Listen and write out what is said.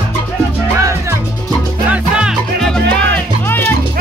Salsa es lo que hay. Oye.